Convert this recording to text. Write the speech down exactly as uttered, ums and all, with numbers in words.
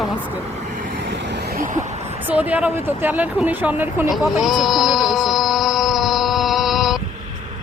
আজকে। সৌদি আরবে তো তেলের খনি, স্বর্ণের খনি, কত কিছু খনি রয়েছে।